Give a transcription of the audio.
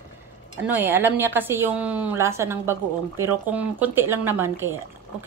Ano eh, alam niya kasi yung lasa ng bagoong. Pero kung kunti lang naman, kaya okay.